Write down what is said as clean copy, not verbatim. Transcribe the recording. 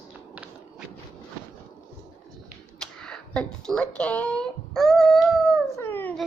Let's look at. Ooh,